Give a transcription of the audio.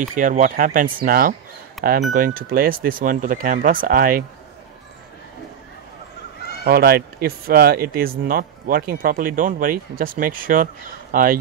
Here what happens now. I am going to place this one to the camera's eye. Alright, if it is not working properly, don't worry, just make sure.